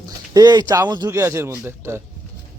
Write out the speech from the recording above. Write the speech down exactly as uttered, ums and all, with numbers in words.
এই চামচ ঢুকে আছে এর মধ্যে একটা।